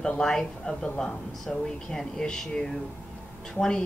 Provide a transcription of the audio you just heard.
The life of the loan. So we can issue 20